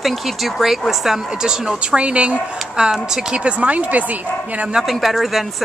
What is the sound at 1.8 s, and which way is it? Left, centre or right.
Speech, right.